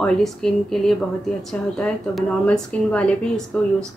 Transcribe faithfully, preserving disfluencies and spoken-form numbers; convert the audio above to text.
Oily skin के लिए बहुत ही अच्छा होता है, तो नॉर्मल स्किन वाले भी इसको यूज़।